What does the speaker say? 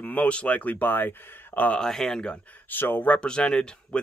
Most likely buy a handgun. So represented with